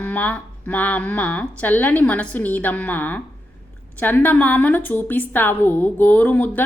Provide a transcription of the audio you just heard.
అమ్మ మా అమ్మ చల్లని మనసు నీదమ్మ, చందమామను చూపిస్తావు గోరుముద్ద.